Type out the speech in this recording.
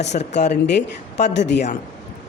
സർക്കാരിന്റെ പദ്ധതിയാണ്.